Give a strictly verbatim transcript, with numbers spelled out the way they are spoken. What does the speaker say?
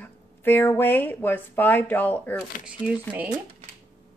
Fairway was five dollars, excuse me.